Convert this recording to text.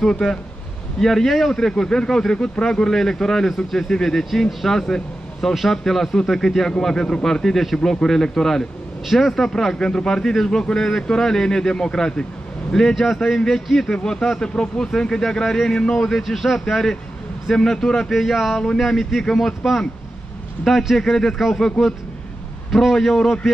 Iar ei au trecut, pentru că au trecut pragurile electorale succesive de 5, 6 sau 7% cât e acum pentru partide și blocuri electorale. Și asta prag pentru partide și blocurile electorale e nedemocratic. Legea asta e învechită, votată, propusă încă de agrarieni în 97, are semnătura pe ea a lui Nea Mitică Moțpan. Dar ce credeți că au făcut pro-europeni?